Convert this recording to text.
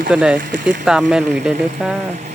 ตัวใดไปติดตามแม่หลุยได้เลยค่ะ